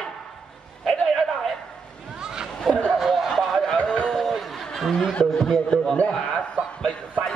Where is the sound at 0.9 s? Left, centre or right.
Centre.